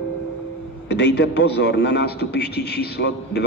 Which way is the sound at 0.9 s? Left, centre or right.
Left.